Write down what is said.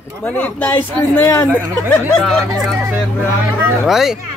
Maliit na ice cream na yan. Alright.